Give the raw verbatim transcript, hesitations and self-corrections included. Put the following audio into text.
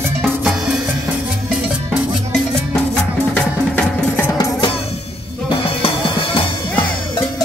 (no speech)